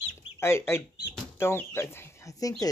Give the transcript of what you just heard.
I think that.